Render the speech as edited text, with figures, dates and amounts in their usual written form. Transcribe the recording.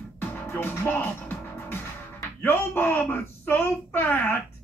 Yo mama. Yo mama's so fat.